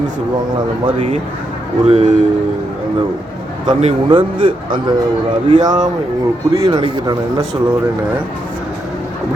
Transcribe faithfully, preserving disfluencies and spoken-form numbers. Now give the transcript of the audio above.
சொல்லுவாங்களா, அந்த மாதிரி ஒரு அந்த தன்னை உணர்ந்து அந்த ஒரு அறியாமை உங்களுக்கு புரிய நினைக்கிறேன் நான் என்ன சொல்ல வரேன்னு.